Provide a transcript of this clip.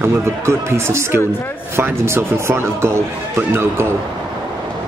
And with a good piece of skill finds himself in front of goal, but no goal.